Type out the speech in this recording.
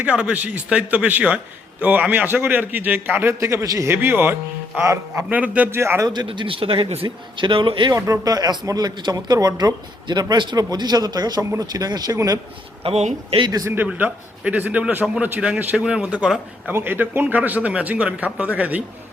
আরও বেশি স্থায়িত্ব বেশি হয়। তো আমি আশা করি আর কি যে কাঠের থেকে বেশি হেভিও হয়। আর আপনাদের যে আরও যেটা জিনিসটা দেখাইতেছি সেটা হলো এই ওয়ার্ড্রোবটা অ্যাস মডেল একটি চমৎকার ওয়ার্ড্রোব, যেটা প্রাইস হলো 25,000 টাকা, সম্পূর্ণ চিটাঙের সেগুনের। এবং এই ড্রেসিং টেবিলটা সম্পূর্ণ চিটাঙের সেগুনের মধ্যে করা। এবং এটা কোন খাটের সাথে ম্যাচিং করা আমি খাটটা দেখাই দিই।